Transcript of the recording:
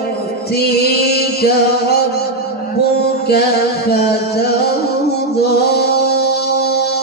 يعطيك ربك فترضى.